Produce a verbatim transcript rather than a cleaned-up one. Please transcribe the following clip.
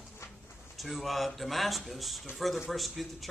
to uh, Damascus to further persecute the church.